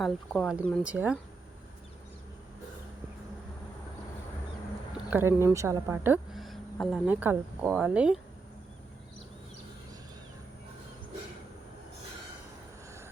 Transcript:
కలుపుకోవాలి మంచిగా. ఒక 2 నిమిషాల పాటు అలానే కలుపుకోవాలి.